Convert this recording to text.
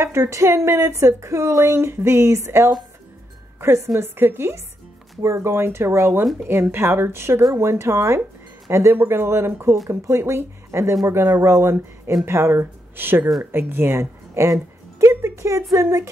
After 10 minutes of cooling these elf Christmas cookies, we're going to roll them in powdered sugar one time, and then we're going to let them cool completely, and then we're going to roll them in powdered sugar again and get the kids in the